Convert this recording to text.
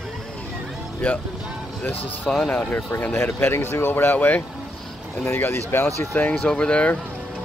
Yep, this is fun out here for him. They had a petting zoo over that way. And then you got these bouncy things over there.